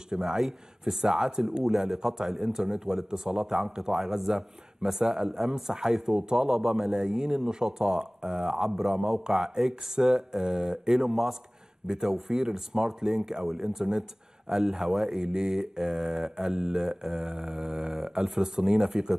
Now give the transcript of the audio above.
الاجتماعي في الساعات الأولى لقطع الإنترنت والاتصالات عن قطاع غزة مساء الأمس، حيث طالب ملايين النشطاء عبر موقع إكس إيلون ماسك بتوفير ال Smart Link أو الإنترنت الهوائي للفلسطينيين في قطاع.